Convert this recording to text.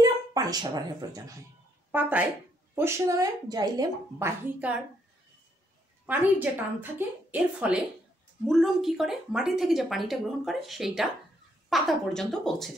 পানি সরবরাহের প্রয়োজন হয়। পাতায় প্রস্বেদনের জাইলেম বাহিকার পানির যে টান থাকে, এর ফলে মূলরোম কি করে, মাটি থেকে যে পানিটা গ্রহণ করে সেইটা পাতা পর্যন্ত পৌঁছে যায়।